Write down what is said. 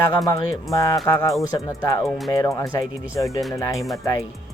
Wala kang makakausap na taong merong anxiety disorder na nahimatay.